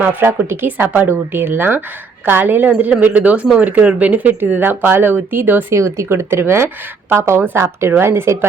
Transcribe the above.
அஃப்ரா குட்டிக்கு சாப்பாடு ஊட்டிடலாம். காலையில் வந்துட்டு நம்ம வீட்டில் தோசை மாவு இருக்கிற ஒரு பெனிஃபிட் இதுதான். பாலை ஊற்றி தோசையை ஊற்றி கொடுத்துருவேன், பாப்பாவும் சாப்பிட்டுருவா. இந்த சைட்.